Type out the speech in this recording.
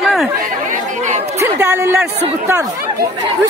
Bütün dəlillər, sübutlar.